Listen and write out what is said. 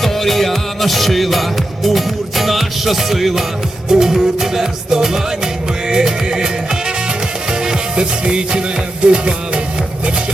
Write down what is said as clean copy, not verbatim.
Історія нашила, у гурті наша сила, у гурті нездоланні ми. Де в світі не бувало, де в